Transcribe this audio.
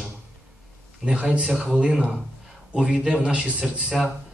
Нехай ця хвилина увійде в наші серця.